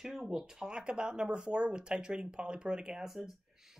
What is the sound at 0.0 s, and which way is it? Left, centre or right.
Speech, centre.